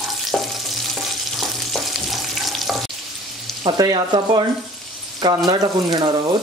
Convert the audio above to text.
आता यात आपण कांदा टाकून घेणार आहोत.